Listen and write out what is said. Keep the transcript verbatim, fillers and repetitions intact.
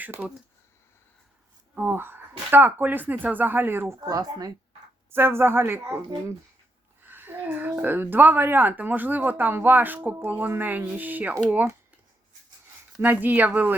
Що тут. О, так, колісниця взагалі рух класний. Це взагалі м, е, два варіанти. Можливо, там важко полонені ще. О, надія велика.